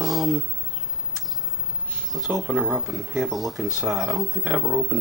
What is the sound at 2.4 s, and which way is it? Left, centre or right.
Speech, centre.